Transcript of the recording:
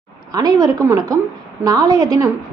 அனைவருக்கும் வணக்கம். நாளைய தினம்.